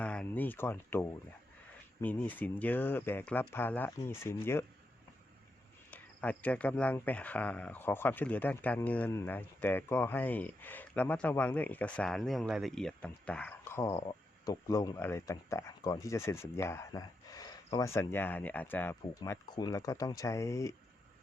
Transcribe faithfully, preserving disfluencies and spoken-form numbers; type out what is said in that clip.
านหนี้ก้อนโตเนี่ย มีหนี้สินเยอะแบกรับภาระหนี้สินเยอะ อาจจะกำลังไปหาขอความช่วยเหลือด้านการเงินนะแต่ก็ให้ระมัดระวังเรื่องเอกสารเรื่องรายละเอียดต่างๆ ข้อตกลงอะไรต่างๆ ก่อนที่จะเซ็นสัญญานะ เพราะว่าสัญญาเนี่ยอาจจะผูกมัดคุณแล้วก็ต้องใช้